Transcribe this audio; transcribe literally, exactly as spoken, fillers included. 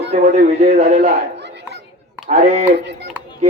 कुस्तीमध्ये विजयी झालेला आहे. आणि.